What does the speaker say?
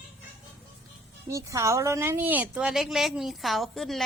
มีเขาแล้วนะนี่ ตัวเล็กๆ มีเขาขึ้นแล้ว